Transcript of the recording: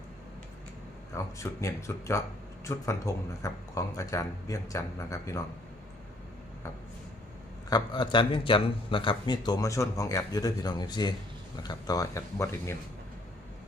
เอาชุดเน้นชุดเจาะชุดฟันธงนะครับของอาจารย์เวียงจันทร์นะครับพี่น้อง ครับ ครับอาจารย์เวียงจันทร์นะครับมีตัวมาชนของแอดอยู่ด้วยพี่น้อง FC นะครับแต่ว่าแอดบ่ได้เน้น